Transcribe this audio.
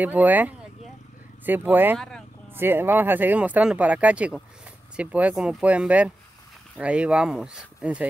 Sí, pues. Sí, pues. Sí, vamos a seguir mostrando para acá, chicos. Sí, pues, como pueden ver, ahí vamos.